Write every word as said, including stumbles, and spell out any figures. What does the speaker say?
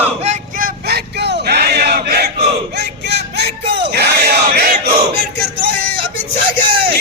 ಬೇಕೇ ಬೇಕು, ನ್ಯಾಯ ಬೇಕು, ಬೇಕೇ ಬೇಕು, ನ್ಯಾಯ ಬೇಕು. ಅಂಬೇಡ್ಕರ್ ದ್ರೋಹಿ ಅಮಿತ್ ಶಾಗೆ.